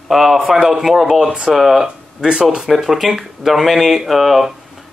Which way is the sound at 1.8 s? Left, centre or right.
Right.